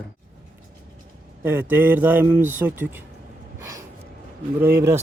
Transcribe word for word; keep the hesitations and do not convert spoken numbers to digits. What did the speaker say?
Evet, devir daimimizi söktük. Burayı biraz